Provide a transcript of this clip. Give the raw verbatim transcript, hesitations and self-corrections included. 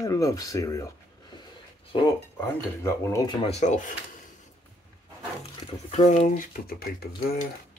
I love cereal. So I'm getting that one all to myself. Pick up the crumbs, put the paper there.